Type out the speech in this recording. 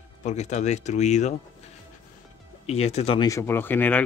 porque está destruido. Y este tornillo, por lo general,